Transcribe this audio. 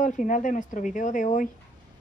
Al final de nuestro video de hoy.